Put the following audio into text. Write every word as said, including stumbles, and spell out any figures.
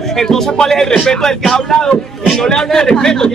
Entonces, ¿cuál es el respeto del que has hablado? Y no le hables de respeto.